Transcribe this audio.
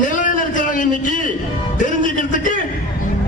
நிலையில இருக்கிறாங்க இன்னைக்கு தெரிஞ்சுக்கிறதுக்கு.